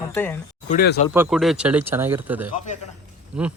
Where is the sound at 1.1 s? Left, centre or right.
Centre.